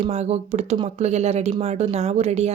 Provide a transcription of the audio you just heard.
ಆಗೋಗ್ಬಿಡ್ತು. ಮಕ್ಳಿಗೆಲ್ಲ ರೆಡಿ ಮಾಡು, ನಾವು ರೆಡಿ.